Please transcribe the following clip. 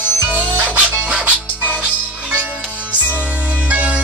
They can't touch you. Soon.